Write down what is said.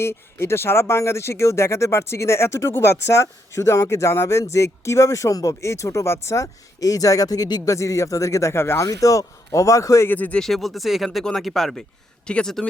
এটা সারা বাংলাদেশে কেউ দেখাতে পারছে কিনা এতটুকু বাচ্চা, শুধু আমাকে জানাবেন যে কিভাবে সম্ভব এই ছোট বাচ্চা এই জায়গা থেকে ডিগবাজি দিয়ে আপনাদেরকে দেখাবে। আমি তো অবাক হয়ে গেছি যে সে বলতেছে এখান থেকেও নাকি পারবে। ঠিক আছে, তুমি।